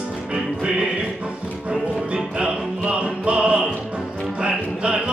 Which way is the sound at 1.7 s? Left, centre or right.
Right.